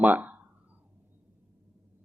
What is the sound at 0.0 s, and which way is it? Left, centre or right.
Speech, right.